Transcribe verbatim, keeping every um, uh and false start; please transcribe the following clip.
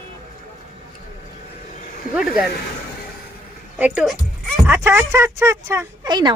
Good girl. একটু, আচ্ছা আচ্ছা আচ্ছা আচ্ছা, এই নাও।